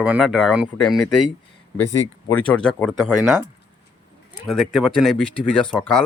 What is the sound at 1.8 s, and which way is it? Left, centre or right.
Speech, left.